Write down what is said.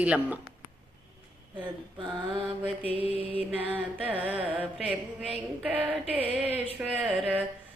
Leelamma. Padmavathi Natha Prabhu Venkateswara.